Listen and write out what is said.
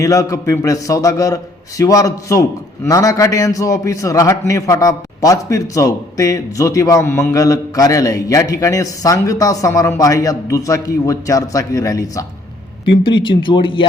निलख, पिंपळे सौदागर, शिवार चौक, नाना काटे यांचं ऑफिस, रहाटणी फाटा, पाचपीर चौक ते ज्योतिबा मंगल कार्यालय या ठिकाणी सांगता समारंभ आहे या दुचाकी व चारचाकी रॅलीचा. पिंपरी चिंचवड या.